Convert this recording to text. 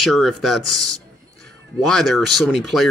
Sure if that's why there are so many players.